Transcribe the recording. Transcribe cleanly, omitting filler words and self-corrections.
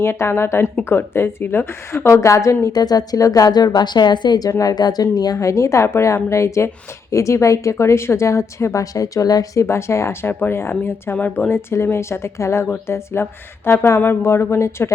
নিয়ে টানাটানি করতেছিল। ও গাজর নিতে চাচ্ছিল, গাজর বাসায় আছে এই জন্য আর গাজর নেওয়া হয়নি। তারপরে আমরা এই যে ইজি বাইকে করে সোজা হচ্ছে বাসায় চলে আসছি। বাসায় আসার পরে আমি হচ্ছে আমার বোনের ছেলে মেয়ের সাথে খেলা করতে আসছিলাম। তারপর আমার বড় বোনের ছোট